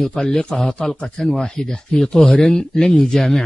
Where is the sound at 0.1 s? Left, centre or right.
Centre.